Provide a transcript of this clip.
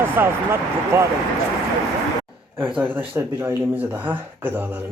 Sağ olsunlar, var olsunlar. Evet arkadaşlar, bir ailemize daha gıdalarını.